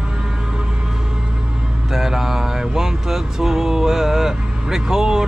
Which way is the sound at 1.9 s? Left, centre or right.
Centre.